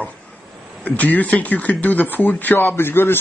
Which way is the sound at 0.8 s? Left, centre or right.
Centre.